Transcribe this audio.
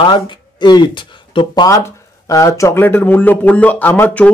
ভাগ 8, তো পার চকলেটের মূল্য পড়লো আমার।